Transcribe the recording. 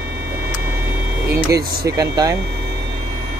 Engage second time.